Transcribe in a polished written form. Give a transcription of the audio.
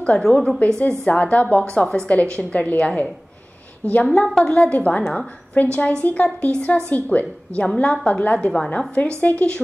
करोड़ रुपए से ज़्यादा box office collection कर लिया है। यमला पगला दीवाना फ्रेंचाइजी का तीसरा सीक्वल यमला पगला दीवाना फिर से की।